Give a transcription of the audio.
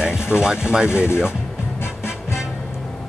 Thanks for watching my video.